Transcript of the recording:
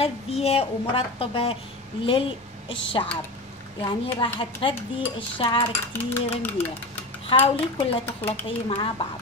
مغذية ومرطبة للشعر، يعني راح تغذي الشعر كتير منيح. حاولي كلها تخلطيه مع بعض.